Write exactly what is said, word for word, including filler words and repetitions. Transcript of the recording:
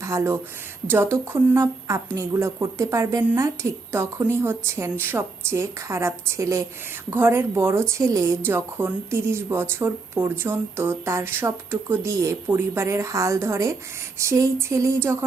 ভালো। যতক্ষণ না আপনি এগুলো করতে পারবেন না, ঠিক তখনই হচ্ছেন সবচেয়ে খারাপ ছেলে। ঘরের বড় ছেলে যখন তিরিশ বছর পর্যন্ত তার সবটুকু দিয়ে পরিবারের হাল ধরে, সেই ছেলেই যখন।